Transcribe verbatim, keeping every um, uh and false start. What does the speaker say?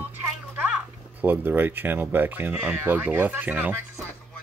Plug the right channel back in, unplug the left channel.